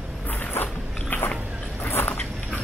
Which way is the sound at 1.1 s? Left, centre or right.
Left.